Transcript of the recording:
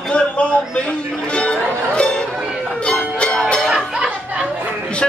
Little old me. You said